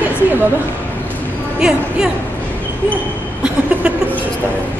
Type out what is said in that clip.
Can't see you, Bubba. Yeah. Just